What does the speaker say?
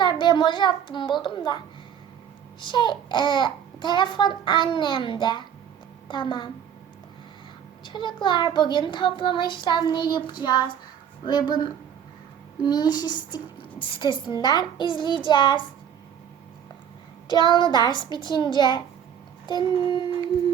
Bir emoji attım, buldum da. Telefon annemde. Tamam. Çocuklar, bugün toplama işlemleri yapacağız. Ve bunu Minişistik sitesinden izleyeceğiz. Canlı ders bitince. Dın.